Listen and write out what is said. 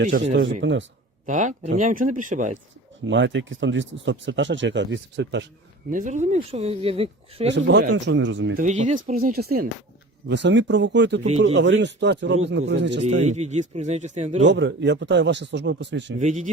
Я через то і зупинився. Так? Ремням нічого не пришибається. Маєте якісь там 200, 151 чи яка? 251. Не зрозумів, що ви як Ви ще багато розмовляєте? нічого не розумієте. То відійдіть з проїзної частини. Ви самі провокуєте ту Відійдіть, аварійну ситуацію, робите на Руку заберіть, проїзній частині. відійдіть з проїзної частини дороги. Добре, я питаю ваше службове посвідчення. Відійдіть.